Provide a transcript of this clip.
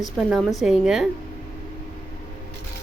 Miss பண்ணாமல் செய்யுங்க.